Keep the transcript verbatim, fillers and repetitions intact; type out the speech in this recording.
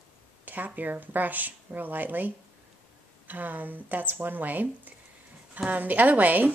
tap your brush real lightly. Um, that's one way. Um, the other way